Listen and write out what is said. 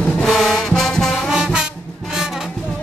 (no speech)